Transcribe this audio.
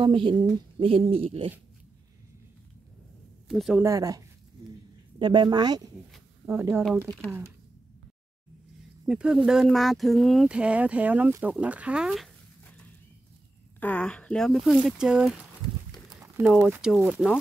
ไม่เห็นมีอีกเลย มันส่งได้อะไร ได้ใบไม้ เดี๋ยวลองตะกา แม่ผึ้งเดินมาถึงแถวแถวน้ำตกนะคะ แล้วแม่ผึ้งก็เจอ หน่อโจดเนาะ